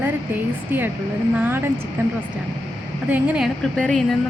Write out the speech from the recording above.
വളരെ ടേസ്റ്റി ആയിട്ടുള്ള ഒരു നാടൻ ചിക്കൻ റോസ്റ്റാണ്. അതെങ്ങനെയാണ് പ്രിപ്പയർ ചെയ്യുന്നതെന്ന്.